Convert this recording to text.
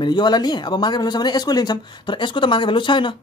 मैले यो वाला लिएँ। अब मार्केट भ्यालु छ भने यसको लिन्छौँ, तर यसको त मार्केट भ्यालु छैन।